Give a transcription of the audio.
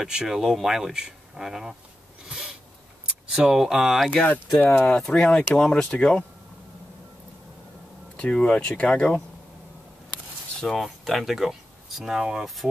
Such low mileage. I don't know. So I got 300 kilometers to go to Chicago. So time to go. It's now